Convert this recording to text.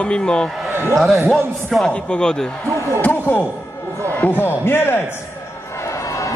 Pomimo Łącko, takiej pogody. Tuchów, Ucho. Mielec.